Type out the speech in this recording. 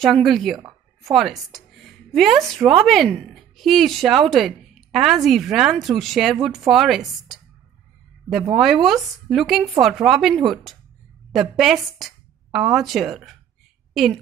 Jungle here, forest. "Where's Robin?" he shouted as he ran through Sherwood Forest. The boy was looking for Robin Hood, the best archer in